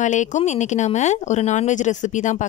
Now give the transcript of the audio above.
அலைக்கும். இன்றைக்கி நாம் ஒரு non veg recipe தான் பார்க்க.